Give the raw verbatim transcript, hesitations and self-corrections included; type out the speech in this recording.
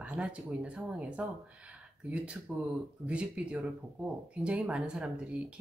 많아지고 있는 상황에서 그 유튜브 그 뮤직비디오를 보고 굉장히 많은 사람들이.